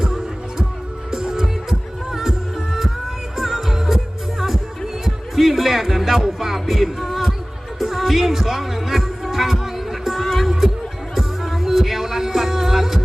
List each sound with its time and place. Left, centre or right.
1.1 s music: centre
3.3 s music: centre
10.2 s music: centre
11.1 s music: centre